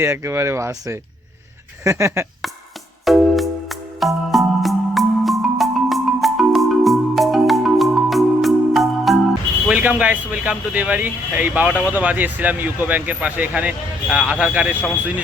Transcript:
একেবারে বাসে। Welcome guys, welcome to Debari. এই 12টা মতো বাজে এসেছিলাম ইউকো ব্যাংকের পাশে। এখানে আধার কার্ডের সমস্ত জিনিস।